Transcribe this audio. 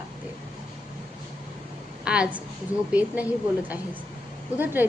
लागते. आज झोप येत नाही बोलत आहेस. उद्या.